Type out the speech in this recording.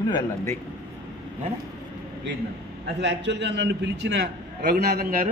వెళ్ళండి. ప్లీజ్ నన్ను అసలు యాక్చువల్గా నన్ను పిలిచిన రఘునాథం గారు.